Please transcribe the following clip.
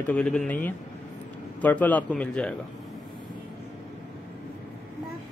Available नहीं है, purple आपको मिल जाएगा।